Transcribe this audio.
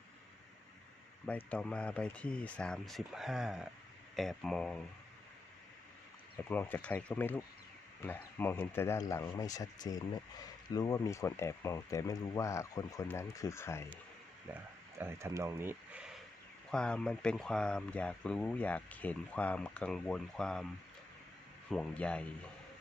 ใบต่อมาใบที่ 35 แอบมอง แอบมองจากใครก็ไม่รู้นะมองเห็นแต่ด้านหลังไม่ชัดเจนไม่รู้ว่ามีคนแอบมองแต่ไม่รู้ว่าคนคนนั้นคือใครนะอะไรทำนองนี้ ความมันเป็นความอยากรู้อยากเห็นความกังวลความห่วงใย